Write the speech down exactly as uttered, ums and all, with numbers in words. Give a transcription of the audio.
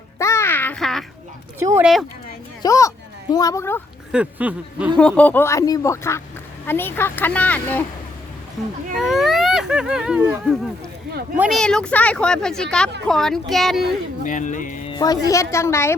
ต้าค่ะ ชู้เร็ว ชู้หัวพวกดู โอ้โหอันนี้บอกคัก อันนี้คักขนาดเลย มื้อนี้ลูกชายคอยเพนสิกลับขอนแก่น แม่นเลย คอยสิเฮ็ดจังได